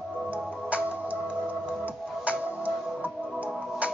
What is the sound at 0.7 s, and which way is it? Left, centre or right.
Music, right.